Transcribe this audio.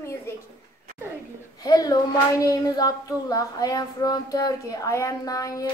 Music. Hello, my name is Abdullah. I am from Turkey. I am 9 years.